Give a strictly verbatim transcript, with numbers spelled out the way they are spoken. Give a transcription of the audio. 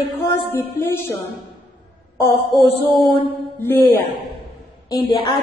Cause depletion of ozone layer in the.